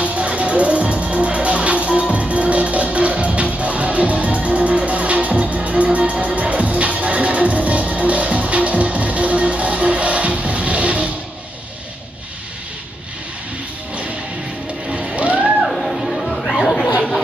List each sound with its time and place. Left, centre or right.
0.0 s music: right
14.9 s cat: right
15.6 s chatter: centre